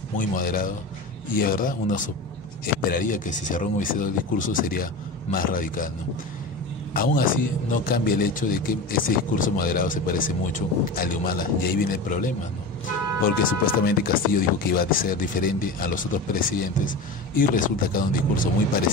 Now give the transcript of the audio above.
Muy moderado, y de verdad uno esperaría que si Cerrón hubiese dado el discurso sería más radical, ¿no? Aún así, no cambia el hecho de que ese discurso moderado se parece mucho al de Humala, y ahí viene el problema, ¿no? Porque supuestamente Castillo dijo que iba a ser diferente a los otros presidentes y resulta que da un discurso muy parecido.